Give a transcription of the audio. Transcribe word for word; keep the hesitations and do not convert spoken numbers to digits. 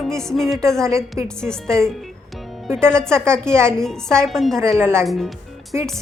वीस मिनिटं झालेत, पीठ शिजतंय. पिठाला चकाकी आली, साय पण धरायला लागली. पीठ.